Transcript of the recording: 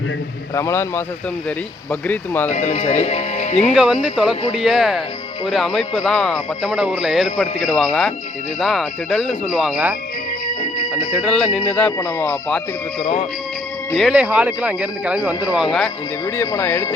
ரமலான் மாதத்திலும் சரி, பக்ரீத் மாதத்திலும் சரி, இங்கே வந்து தொழக்கூடிய ஒரு அமைப்பு தான் பத்தமடை ஊரில் ஏற்படுத்திக்கிடுவாங்க. இதுதான் திடல்னு சொல்லுவாங்க. அந்த திடலில் நின்று தான் இப்போ நம்ம பார்த்துக்கிட்டு இருக்கிறோம். 7 ஹாலுக்கெல்லாம் அங்கேருந்து கிளம்பி வந்துடுவாங்க. இந்த வீடியோ இப்போ நான் எடுத்து